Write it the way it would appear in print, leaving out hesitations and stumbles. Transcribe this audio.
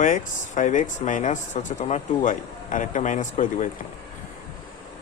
X, 5x minus হচ্ছে তোমার 2y, আর একটা মাইনাস করে দিব এখানে।